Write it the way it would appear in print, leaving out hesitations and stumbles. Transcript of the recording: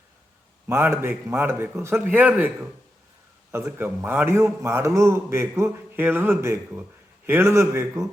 ಮಾಡಬೇಕು, ಮಾಡಬೇಕು, ಸ್ವಲ್ಪ ಹೇಳಬೇಕು. ಅದಕ್ಕೆ ಮಾಡಲೂ ಬೇಕು, ಹೇಳಲೂ ಬೇಕು, ಹೇಳಲೂ ಬೇಕು.